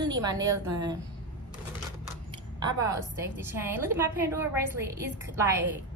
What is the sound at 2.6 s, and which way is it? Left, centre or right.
A woman's voice, centre.